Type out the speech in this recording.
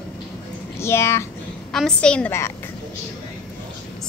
Yeah, I'm gonna stay in the back.